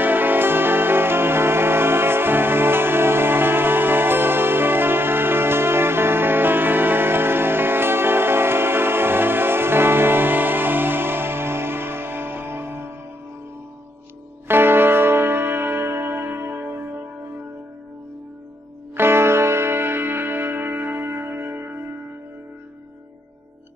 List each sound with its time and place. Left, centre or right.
0.0 s music: right
14.5 s music: right
18.9 s music: right